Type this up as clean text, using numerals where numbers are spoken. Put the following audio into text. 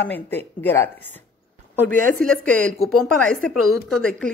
Gratis. Olvidé decirles que el cupón para este producto de